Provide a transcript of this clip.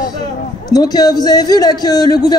Donc vous avez vu là que le gouvernement